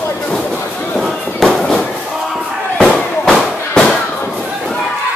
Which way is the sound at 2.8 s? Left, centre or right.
Centre.